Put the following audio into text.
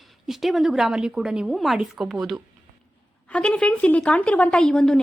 ಇಷ್ಟೇ ಒಂದು ಗ್ರಾಮಲ್ಲಿ ಕೂಡ ನೀವು ಮಾಡಿಸ್ಕೋಬಹುದು. ಹಾಗೆಯೇ ಫ್ರೆಂಡ್ಸ್, ಇಲ್ಲಿ ಕಾಣ್ತಿರುವಂಥ ಈ ಒಂದು